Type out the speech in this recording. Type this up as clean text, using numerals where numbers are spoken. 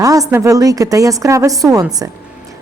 Ясне, велике та яскраве сонце.